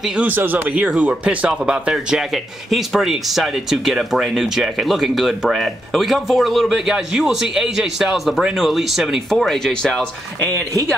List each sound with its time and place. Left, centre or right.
0.3 s speech: right; by 10.0 s centre